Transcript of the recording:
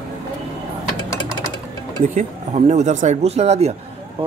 देखिए अब हमने उधर साइड बुश लगा दिया। और।